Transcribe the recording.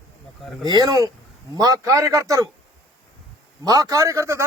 నేను మా కార్యకర్తలు.